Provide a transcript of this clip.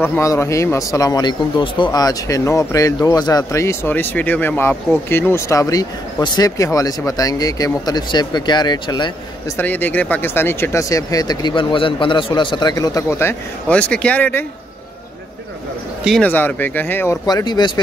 रहमान रहीम। अस्सलाम वालेकुम दोस्तों, आज है 9 अप्रैल 2023 और इस वीडियो में हम आपको कीनू, स्ट्रॉबेरी और सेब के हवाले से बताएंगे कि मुख्तलिफ सेब का क्या रेट चल रहा है। इस तरह ये देख रहे हैं पाकिस्तानी चिट्टा सेब है, तकरीबन वज़न 15, 16, 17 किलो तक होता है और इसका क्या रेट है? 3000 रुपये का है और क्वालिटी बेस पे।